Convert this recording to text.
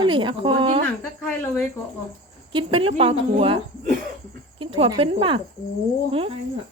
นี่อะคอ ที่หนังก็ใครละเว้ยก็ กินเป็นหรือเปล่าถั่ว กินถั่วเป็นป่ะ กู หืม